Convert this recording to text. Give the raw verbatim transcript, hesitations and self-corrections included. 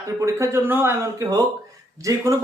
পরীক্ষার জন্য এমনকি হোক যে কোনো।